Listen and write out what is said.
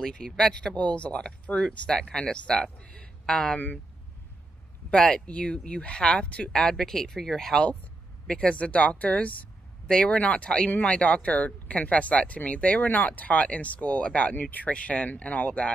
Leafy vegetables, a lot of fruits, that kind of stuff. But you have to advocate for your health, because the doctors, they were not taught, even my doctor confessed that to me, they were not taught in school about nutrition and all of that.